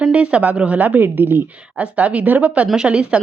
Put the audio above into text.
सभागृहाला भेट दिली असता विदर्भ पद्मशाली संघ.